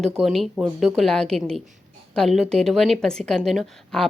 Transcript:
అందుకొని ఒడ్డుకు లాగింది. కళ్ళు తెరవని పసికందును ఆ.